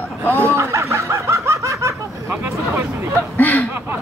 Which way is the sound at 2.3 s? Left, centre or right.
Right.